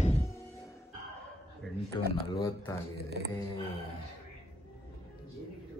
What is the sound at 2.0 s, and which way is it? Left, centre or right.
Speech, centre.